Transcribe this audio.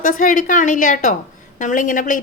Side കാണില്ല കേട്ടോ. നമ്മളിങ്ങനെ പ്ലേറ്റ്.